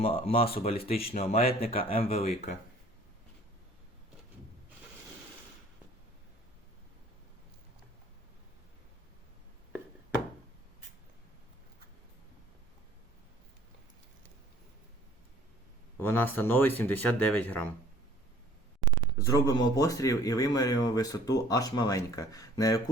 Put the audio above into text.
Масу балістичного маятника М велика. Вона становить 79 грам. Зробимо постріл і виміряємо висоту H маленька, на яку